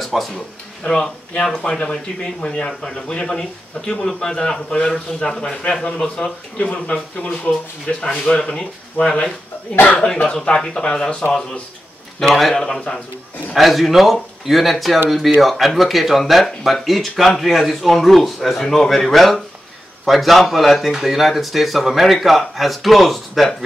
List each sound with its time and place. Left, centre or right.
0.0 s a sound: centre
0.8 s a man's voice: left
4.4 s a man's voice: left
12.2 s a man's voice: centre
13.6 s speech: centre